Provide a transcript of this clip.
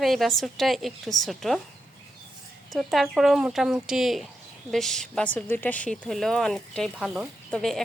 এই বাছুরটা একটু ছোট, তো তারপরেও মোটামুটি বেশ বাছুর দুইটা শীত হলেও অনেকটাই ভালো। তবে।